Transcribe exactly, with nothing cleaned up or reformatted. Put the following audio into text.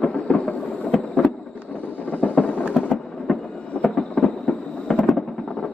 (no speech)